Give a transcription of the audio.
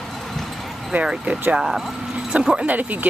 Very good job. It's important that if you give